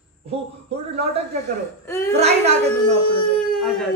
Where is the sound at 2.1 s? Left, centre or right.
Centre.